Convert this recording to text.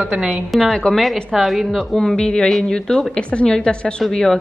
Lo tenéis. Nada de comer, estaba viendo un vídeo ahí en YouTube. Esta señorita se ha subido.